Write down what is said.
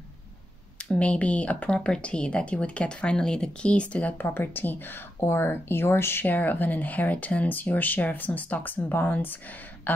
Maybe a property that you would get finally the keys to that property, or your share of an inheritance, your share of some stocks and bonds.